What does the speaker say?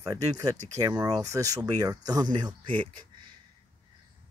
If I do cut the camera off, this will be our thumbnail pic.